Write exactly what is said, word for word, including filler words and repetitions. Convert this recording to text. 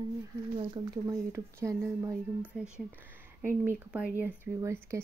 Welcome to my YouTube channel Mariam Fashion and Makeup Ideas. Viewers,